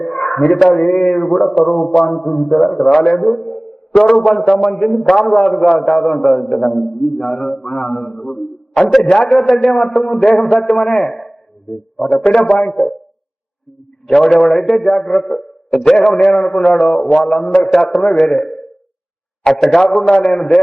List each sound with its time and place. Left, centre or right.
0.0 s a sound: centre
0.6 s a man's voice: centre
12.0 s a man's voice: centre
12.7 s speech: centre
14.1 s a man's voice: centre